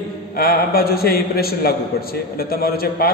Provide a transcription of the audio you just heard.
આ બાજુ છે એ પ્રેશર લાગુ પડશે, એટલે તમારો જે પાર.